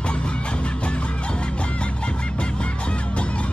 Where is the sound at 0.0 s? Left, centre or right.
Left.